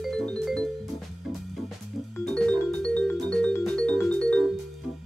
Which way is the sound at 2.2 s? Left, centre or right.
Centre.